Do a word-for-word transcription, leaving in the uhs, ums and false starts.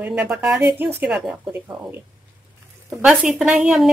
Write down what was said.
मैं पका देती हूँ, उसके बाद मैं आपको दिखाऊंगी। तो बस इतना ही हमने।